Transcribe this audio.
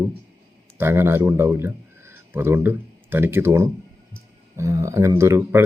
താങ്ങാൻ ആരും ഉണ്ടാവില്ല. അപ്പോൾ അതുകൊണ്ട് തനിക്ക് തോന്നും, അങ്ങനത്തെ ഒരു.